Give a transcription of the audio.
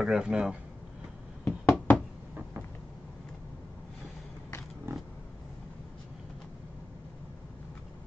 Autograph now.